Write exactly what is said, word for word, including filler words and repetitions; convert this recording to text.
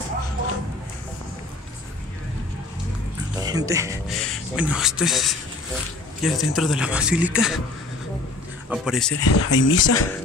Gente, bueno, esto es ya es dentro de la basílica. Al parecer hay misa.